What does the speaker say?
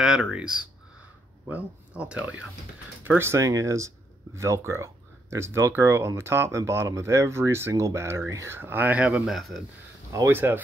Batteries. Well, I'll tell you. First thing is Velcro. There's Velcro on the top and bottom of every single battery. I have a method. I always have